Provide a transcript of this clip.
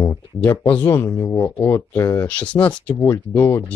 Вот. Диапазон у него от 16 вольт до